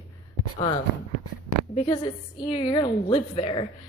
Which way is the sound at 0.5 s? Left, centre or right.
Left.